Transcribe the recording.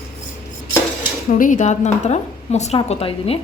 ನೋಡಿ, ಇದಾದ ನಂತರ ಮೊಸರು ಹಾಕೋತಾ ಇದ್ದೀನಿ.